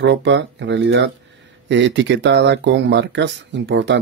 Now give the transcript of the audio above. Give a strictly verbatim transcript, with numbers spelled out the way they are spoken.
Ropa en realidad eh, etiquetada con marcas importantes.